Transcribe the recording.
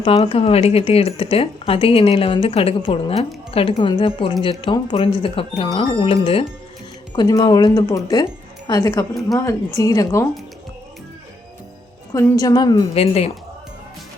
பாவக்காவை வடிகட்டி எடுத்துகிட்டு அதே எண்ணெயில் வந்து கடுகு போடுங்க. கடுகு வந்து பொரிஞ்சிட்டோம். பொரிஞ்சதுக்கப்புறமா உளுந்து கொஞ்சமாக உளுந்து போட்டு அதுக்கப்புறமா ஜீரகம், கொஞ்சமாக வெந்தயம்.